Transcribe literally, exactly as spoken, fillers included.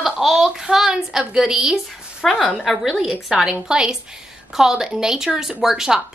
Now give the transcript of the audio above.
All kinds of goodies from a really exciting place called Nature's Workshop.